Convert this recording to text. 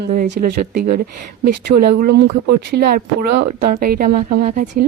হয়েছিল সত্যি করে। বেশ ছোলাগুলো মুখে পড়ছিল আর পুরো তরকারিটা মাখা মাখা ছিল।